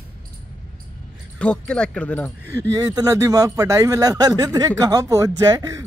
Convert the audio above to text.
ठोक के लाइक कर देना। ये इतना दिमाग पढ़ाई में लगा लेते हैं, कहाँ पहुंच जाए।